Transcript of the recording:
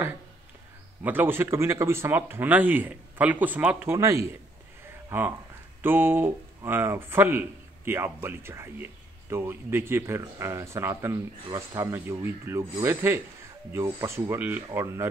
है, मतलब उसे कभी ना कभी समाप्त होना ही है, फल को समाप्त होना ही है। हाँ, तो फल की आप बलि चढ़ाइए। तो देखिए फिर सनातन व्यवस्था में जो भी लोग जुड़े थे, जो पशु बल और नर।